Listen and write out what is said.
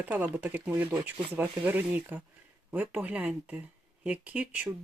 Бо так як мою дочку звати Вероніка. Ви погляньте, які чудові.